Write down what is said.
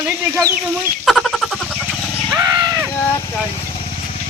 નહીં દેખાતું તમને?